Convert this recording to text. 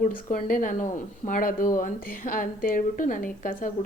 ಗುಡಿಸ್ಕೊಂಡೆ ನಾನು ಮಾಡೋದು ಅಂತ ಹೇಳ್ಬಿಟ್ಟು ನಾನು ಈಗ ಕಸ.